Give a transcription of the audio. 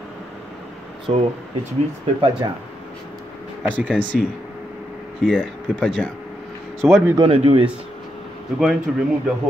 So it reads Pepperjam, as you can see here, Pepperjam. So what we're going to do is we're going to remove the whole.